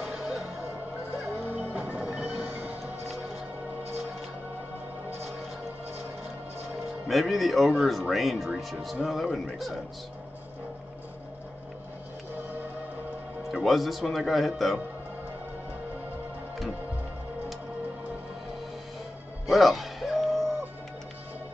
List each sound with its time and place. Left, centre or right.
0.1 s music: centre
1.7 s music: right
7.1 s speech: centre
13.5 s speech: centre
19.5 s a sound: centre